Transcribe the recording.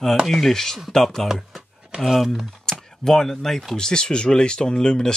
English dub though. Violent Naples. This was released on Lumina.